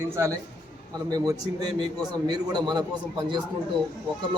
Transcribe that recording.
మనం మేము వచ్చిందే మీకోసం, మీరు కూడా మన కోసం పనిచేసుకుంటూ ఒకరిని.